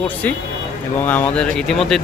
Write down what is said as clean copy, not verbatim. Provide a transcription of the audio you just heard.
করছি এবং আমাদের ইতিমধ্যে।